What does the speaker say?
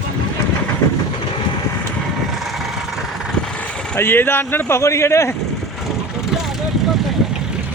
ఏదో అంటున్నాడు పకోడిగాడు.